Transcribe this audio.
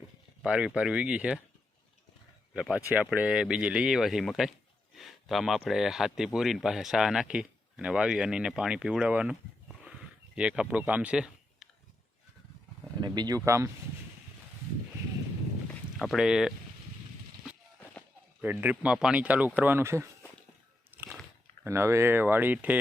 પારવી પારવી ગઈ છે, એટલે પાછી આપણે બીજી લઈ આવ્યા છીએ મકાઈ. તો આમાં આપણે હાથી પૂરીને પાસે સાહ નાખી અને વાવી અને એને પાણી પીવડાવવાનું એક આપણું કામ છે. અને બીજું કામ આપણે ડ્રીપમાં પાણી ચાલુ કરવાનું છે. અને હવે વાડી.